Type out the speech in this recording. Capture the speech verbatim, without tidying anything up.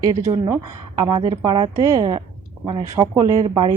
এর জন্য আমাদের পাড়াতে মানে সকলের বাড়ি।